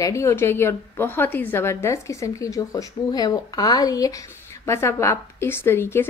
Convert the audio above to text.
Ready हो जाएगी और बहुत ही ज़बरदस्त किस्म की जो खुशबू है वो आ रही है। बस अब आप इस तरीके से।